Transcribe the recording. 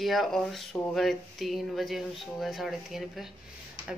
किया और सो गए 3 बजे, हम सो गए 3:30 पे।